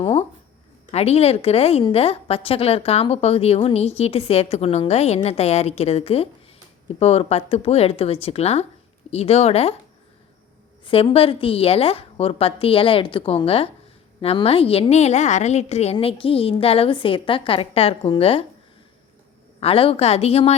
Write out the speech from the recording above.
அடியில் இருக்கிற இந்த பச்சை கலர் காம்பு பகுதியவும் நீக்கிட்டு சேர்த்துக்கணுங்க எண்ணெய் தயாரிக்கிறதுக்கு. இப்போ ஒரு 10 பூ எடுத்து வச்சுக்கலாம். இதோட செம்பருத்தி இலை ஒரு 10 இலை எடுத்துக்கோங்க. நம்ம எண்ணெயில் அரை லிட்டர் எண்ணெய்க்கு இந்த அளவு சேர்த்தா கரெக்டாக இருக்குங்க. அளவுக்கு அதிகமாக.